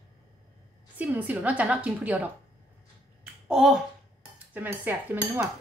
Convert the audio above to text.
ซิมจั่งซี้โลดเนาะจ้ะเนาะ กินผู้เดียวดอก โอ้ จะแม่นแซ่บ จะแม่นนัว